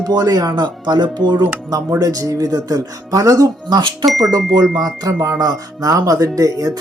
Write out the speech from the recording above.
പോലെയാണ് പലപ്പോഴും നമ്മുടെ ജീവിതത്തിൽ പലതും നഷ്ടപ്പെടുമ്പോൾ മാത്രമാണ് നാം അതിന്റെ.